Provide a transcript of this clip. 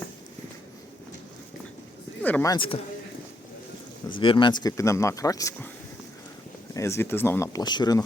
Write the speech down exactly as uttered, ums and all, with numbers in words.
Вірменська. З Вірменської підемо на Краківську. І звідти знов на площу Ринок.